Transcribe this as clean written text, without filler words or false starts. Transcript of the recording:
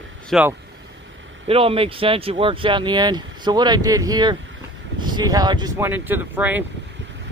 So it all makes sense. It works out in the end. So what I did here, see how I just went into the frame?